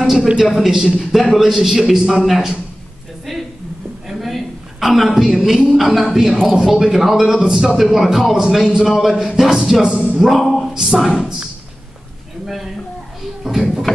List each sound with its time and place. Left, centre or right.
0.5 s a man's voice: centre
4.1 s a sound: centre
5.8 s a man's voice: centre
9.8 s speech: right
10.1 s speech: centre
13.4 s a sound: centre